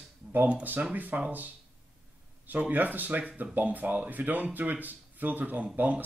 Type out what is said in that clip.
BOM assembly files. So you have to select the BOM file. If you don't do it filtered on BOM.